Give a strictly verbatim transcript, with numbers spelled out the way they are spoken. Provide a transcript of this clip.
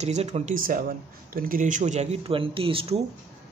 Three से twenty seven, तो इनकी रेशियो हो जाएगी twenty is to.